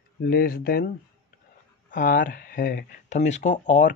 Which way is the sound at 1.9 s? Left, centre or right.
Left.